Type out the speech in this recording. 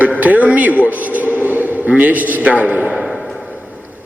By tę miłość nieść dalej.